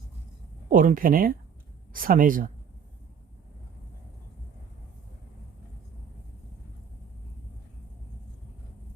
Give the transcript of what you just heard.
오른편에 3회전.